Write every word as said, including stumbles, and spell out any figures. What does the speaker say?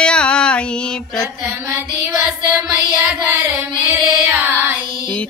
आई। प्रथम दिवस मैया घर मेरे आई।